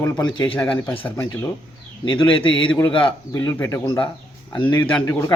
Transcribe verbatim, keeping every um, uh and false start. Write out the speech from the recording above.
పనులు చేసినా కానీ సర్పంచులు నిధులు అయితే ఏది కూడా బిల్లులు పెట్టకుండా అన్ని దాంట్లో కూడా.